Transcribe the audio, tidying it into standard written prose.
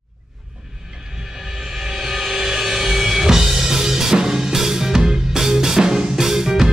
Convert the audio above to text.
(no speech)